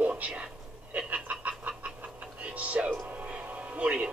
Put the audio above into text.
Torture. So, what do you